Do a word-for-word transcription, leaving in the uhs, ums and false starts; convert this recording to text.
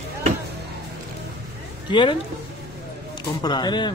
¿Quieren? Compra. ¿Quieren?